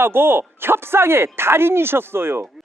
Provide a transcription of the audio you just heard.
하고 협상의 달인이셨어요.